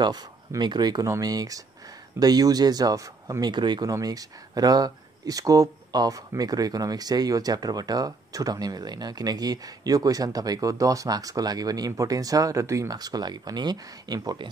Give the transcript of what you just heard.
Of macroeconomics, the uses of macroeconomics raw scope of macro economics चाहिँ यो च्याप्टरबाट छुटाउनै मिल्दैन, किनकि यो question तपाईँको 10 मार्क्सको लागि पनि इम्पोर्टेन्ट छ र 2 मार्क्सको लागि पनि इम्पोर्टेन्ट।